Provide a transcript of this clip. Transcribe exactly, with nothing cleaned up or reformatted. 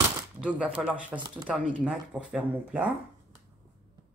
Donc, il va falloir que je fasse tout un micmac pour faire mon plat.